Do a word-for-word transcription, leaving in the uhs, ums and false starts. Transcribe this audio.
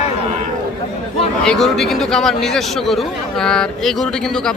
এই গরুটি কিন্তু আমার নিজস্ব গরু, আর এই গরুটি কিন্তু।